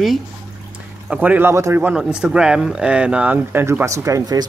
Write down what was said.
Aquatic Lover 31 on Instagram and Andrew Basuke in Facebook.